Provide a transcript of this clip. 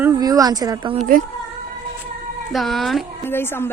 View കാണിച്ചു തരാം കേട്ടോ നിങ്ങൾക്ക്. ഇതാണ് ഗൈസ് അമ്പലം.